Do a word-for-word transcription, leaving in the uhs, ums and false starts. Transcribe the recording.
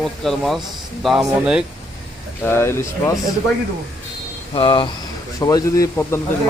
চমৎকার মাছ, দাম অনেক, আহ, ইলিশ মাছ। আহ, সবাই যদি পদ্মা নদীর।